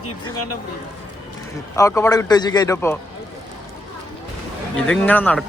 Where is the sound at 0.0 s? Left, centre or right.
Left.